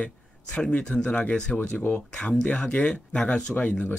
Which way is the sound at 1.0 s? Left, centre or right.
Left.